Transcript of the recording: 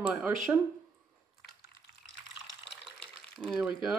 My ocean. There we go.